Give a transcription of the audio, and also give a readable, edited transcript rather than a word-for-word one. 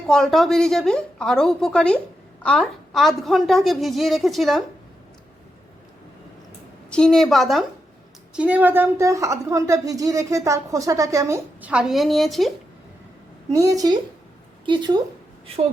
কলটাও বেরিয়ে যাবে, আরও উপকারী। আর আধ ঘন্টা আগে ভিজিয়ে রেখেছিলাম চিনে বাদাম। চিনে বাদামটা আধ ঘন্টা ভিজিয়ে রেখে তার খোসাটাকে আমি ছাড়িয়ে নিয়েছি। কিছু।